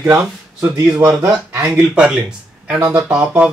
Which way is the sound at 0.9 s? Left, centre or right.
Centre.